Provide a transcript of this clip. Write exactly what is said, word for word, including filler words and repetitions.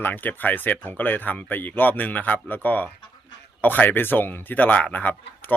หลังเก็บไข่เสร็จผมก็เลยทำไปอีกรอบนึงนะครับ แล้วก็ เอาไข่ไปส่งที่ตลาดนะครับก็